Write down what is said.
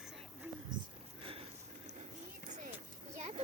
Це в ліс. І це я.